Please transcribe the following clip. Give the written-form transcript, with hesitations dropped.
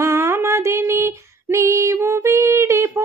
మామదిని నీవు వీడిపో.